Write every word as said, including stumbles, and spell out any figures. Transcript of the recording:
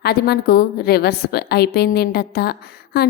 అది మనకు రివర్స్ అయిపోయింది ఏంటత్తా అని.